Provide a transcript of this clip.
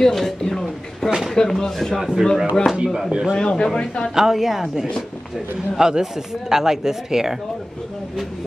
Kill it, you know, try to cut them up, chop them up, grind them up, and brown them. Oh, yeah. Oh, this is, I like this pair.